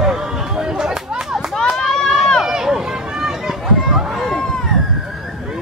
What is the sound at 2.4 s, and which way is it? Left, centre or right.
Run, centre.